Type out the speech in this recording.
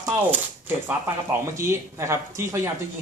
เป้าเพจฝาปลากระป๋องเมื่อกี้นะครับ ที่พยายามจะยิง